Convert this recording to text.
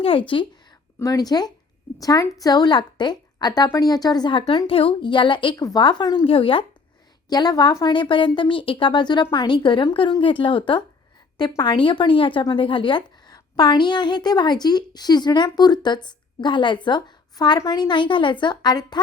घ्यायची, म्हणजे छान चव लागते. आता आपण याच्यावर झाकण ठेवू, याला एक वाफ आणून घेऊयात. याला वाफ आणेपर्यंत मी एका बाजूला पाणी गरम करून घेतलं होतं, ते पाणी आपण याच्यामध्ये घालूयात. पाणी आहे ते भाजी शिजण्यापुरतंच घालायचं, फार पाणी नाही घालायचं. अर्थात.